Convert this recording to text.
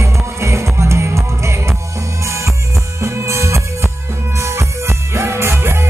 งโมเทงโมเทงโมเทงโม